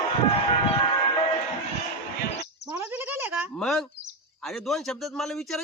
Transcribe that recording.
बालाजीला गेले का? मग अरे दोन शब्दात मला विचार.